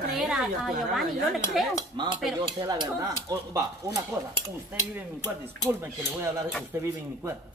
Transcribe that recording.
Creer a Giovanni, yo le creo. Mamá, pero yo sé la verdad. Va, una cosa, usted vive en mi cuarto, disculpen que le voy a hablar, usted vive en mi cuarto.